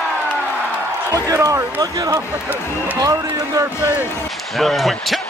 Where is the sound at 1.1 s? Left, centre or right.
Right.